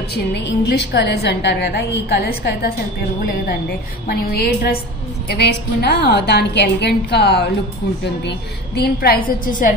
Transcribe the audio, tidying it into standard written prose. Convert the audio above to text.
వచ్చింది. English colours అంటారు కదా, ఈ కలర్స్కి అయితే అసలు తిరుగులేదండి. మనం ఏ డ్రెస్ వేసుకున్నా దానికి ఎలిగెంట్గా లుక్ ఉంటుంది. దీని ప్రైస్ వచ్చేసరికి